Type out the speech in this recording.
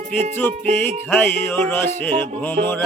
চুপি খাইও রসের ভোমরা।